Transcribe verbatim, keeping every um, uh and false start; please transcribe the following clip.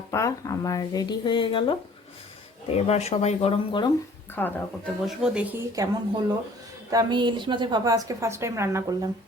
ভাপা আমার রেডি হয়ে গেল। তো এবার সবাই গরম গরম খাওয়া দাওয়া করতে বসবো, দেখি কেমন হলো। তো আমি ইলিশ মাছের ভাপা আজকে ফার্স্ট টাইম রান্না করলাম।